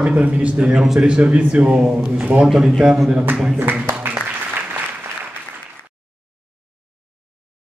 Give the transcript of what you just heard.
Dal Ministero per il servizio svolto all'interno della componente volontaria.